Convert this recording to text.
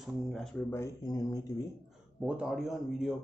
Using Raspberry Pi in MeTV, both audio and video.